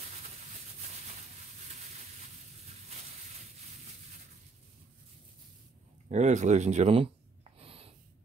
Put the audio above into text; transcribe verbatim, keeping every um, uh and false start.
Here it is, ladies and gentlemen.